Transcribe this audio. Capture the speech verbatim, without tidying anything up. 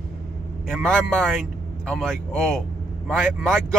In my mind, I'm like, oh, my, my gut.